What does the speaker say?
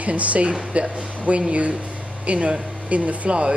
Can see that when you in the flow.